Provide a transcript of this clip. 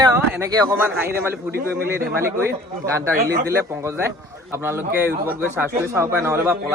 এনেকৈ অকণমান হাঁহি ধেমালি ফূৰ্তি কৰি মেলি ধেমালি কৰি গান এটা ৰিলিজ দিলে পংকজ দাই। আপোনালোকে ইউটিউবত গৈ চাৰ্চ কৰি চাব পাৰে, নহ'লে বা।